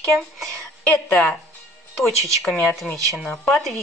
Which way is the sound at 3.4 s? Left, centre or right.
Centre.